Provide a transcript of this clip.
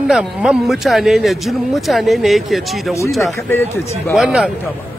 Wannan man mutane ne, jinin mutane ne yake ci da wuta. Shi ne kaɗai yake ci, ba Wannan mota ba.